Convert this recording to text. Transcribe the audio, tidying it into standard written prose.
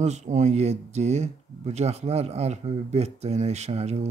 17. Bucaqlar alfa və beta ilə işarə.